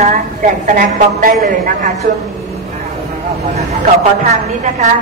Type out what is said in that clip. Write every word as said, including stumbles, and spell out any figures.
แจก snack box ได้เลยนะคะช่วงนี้ ขอขอทางนิดนะคะ